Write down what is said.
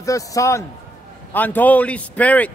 Son, and Holy Spirit.